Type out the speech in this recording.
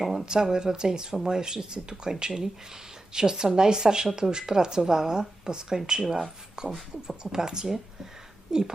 Całe rodzeństwo moje, wszyscy tu kończyli. Siostra najstarsza to już pracowała, bo skończyła w okupację. I